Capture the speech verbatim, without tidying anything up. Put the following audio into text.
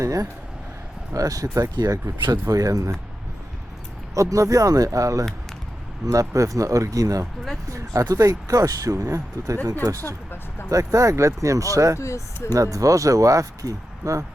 Nie? Właśnie taki jakby przedwojenny. Odnowiony, ale na pewno oryginał. Tu letnie msze. A tutaj kościół, nie? Tutaj ten Letnia msza kościół. Chyba się tam. Tak, tak, letnie msze, O, i tu jest, na dworze, ławki. No.